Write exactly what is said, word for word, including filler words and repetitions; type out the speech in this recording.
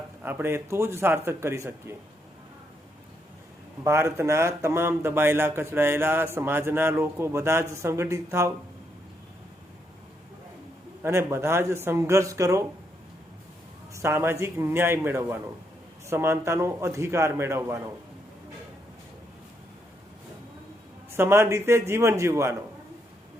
આપણે તો જ સાર્થક કરી શકીએ. ભારતના તમામ દબાયેલા કચડાયેલા સમાજના લોકો બધા જ સંગઠિત થાવ અને બધા જ સંઘર્ષ કરો સામાજિક ન્યાય મેળવવાનો, સમાનતાનો અધિકાર મેળવવાનો, સમાન રીતે જીવન જીવવાનો.